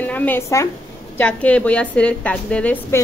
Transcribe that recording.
En la mesa, ya que voy a hacer el tag de despensa.